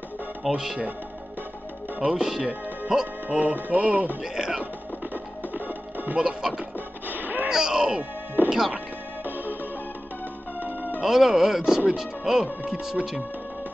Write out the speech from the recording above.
Oh shit. Oh shit. Oh, oh, oh, yeah. Motherfucker. No! Cock. Oh no, it switched. Oh, I keep switching.